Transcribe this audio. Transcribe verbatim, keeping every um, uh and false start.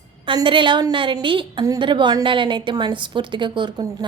అందరు ఎలా ఉన్నారండి? అందరూ బాగుండాలని అయితే మనస్ఫూర్తిగా కోరుకుంటున్నాను.